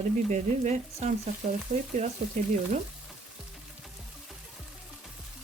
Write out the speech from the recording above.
Biberi ve sarımsakları koyup biraz soteliyorum.